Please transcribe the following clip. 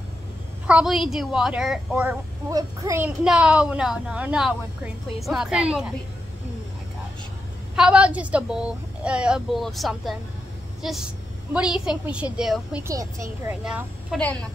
Probably do water or whipped cream. No, no, no, not whipped cream, please. Not Whipped cream will be. Oh my gosh. How about just a bowl of something? Just, what do you think we should do? We can't think right now. Put it in the